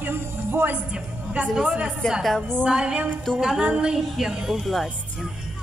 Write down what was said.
Гвоздев. В зависимости от того, Савин, кто был у власти.